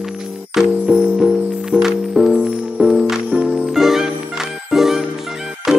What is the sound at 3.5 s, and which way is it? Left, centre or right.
Music, centre.